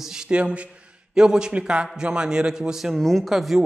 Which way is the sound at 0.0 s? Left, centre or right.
Centre.